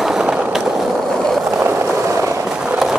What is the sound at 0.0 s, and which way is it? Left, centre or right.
Skateboard, centre.